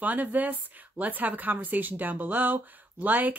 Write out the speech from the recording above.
fun of this. Let's have a conversation down below. Like,